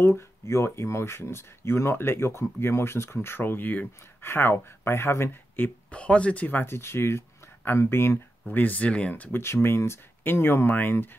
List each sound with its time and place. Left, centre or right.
0.0 s speech: left
5.9 s speech: centre; by 8.2 s left
8.5 s speech: left
9.1 s speech: left